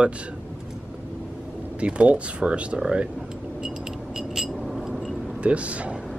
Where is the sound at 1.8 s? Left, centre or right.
Right.